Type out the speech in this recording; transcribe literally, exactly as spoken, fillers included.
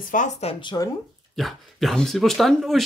Das war's dann schon. Ja, wir haben es überstanden, Uschi.